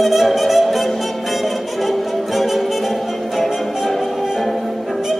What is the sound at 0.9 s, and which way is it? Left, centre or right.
Music, centre.